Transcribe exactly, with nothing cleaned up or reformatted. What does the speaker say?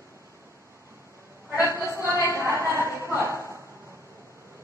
ખડક શું આવે? ધારદાર ભેખડ.